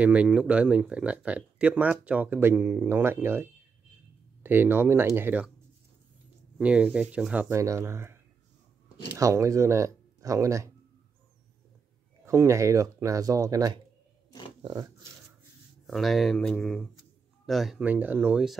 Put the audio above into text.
Thì mình lúc đấy mình phải lại phải tiếp mát cho cái bình nóng lạnh đấy thì nó mới lại nhảy được. Như cái trường hợp này là hỏng cái dưa này, hỏng cái này, không nhảy được là do cái này. Đó. Hôm nay mình đây mình đã nối.